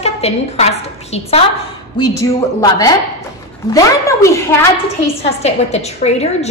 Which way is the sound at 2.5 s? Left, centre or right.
Centre.